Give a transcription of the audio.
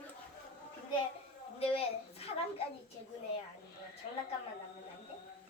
근데 왜 사람까지 재군해야 하는 거야? 장난감만 하면 안 돼?